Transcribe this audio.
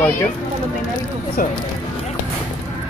Eso.